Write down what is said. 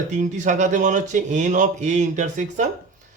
তিনটি শাখাতে মানে হচ্ছে N of A intersection.